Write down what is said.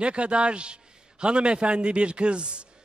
Ne kadar hanımefendi bir kız.